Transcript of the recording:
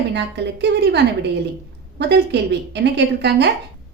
வினாக்களுக்கு விரிவான விடையளி. முதல் கேள்வி என்ன கேட்டிருக்காங்க?